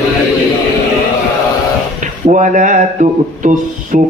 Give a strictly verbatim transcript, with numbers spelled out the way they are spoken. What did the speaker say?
ولا تؤتوا.